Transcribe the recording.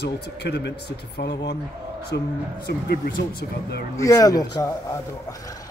Result at Kidderminster to follow on some good results have had there in recent years. Look, I don't.